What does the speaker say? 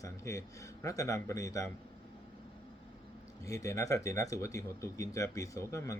saṅghe ratanaṃ paṇītaṃ, etena saccena suvatthi hotu. Kiñcāpi so kammaṃ